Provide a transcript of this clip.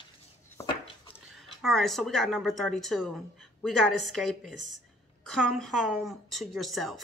All right, so we got number 32. We got escapist. Come home to yourself.